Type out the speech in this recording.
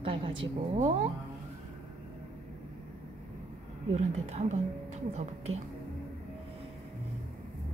색깔 가지고 요런 데도 한번 턱 넣어볼게요.